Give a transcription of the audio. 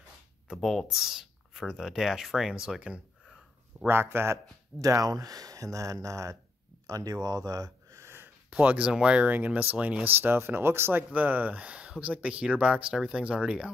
the bolts for the dash frame so I can rock that down and then undo all the plugs and wiring and miscellaneous stuff. And it looks like the heater box and everything's already out.